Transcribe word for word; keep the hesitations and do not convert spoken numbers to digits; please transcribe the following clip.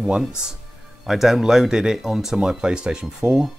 Once. I downloaded it onto my PlayStation four.